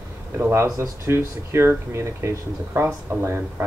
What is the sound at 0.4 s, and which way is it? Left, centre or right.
Speech, right.